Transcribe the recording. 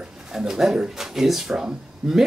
And the letter is from Mary.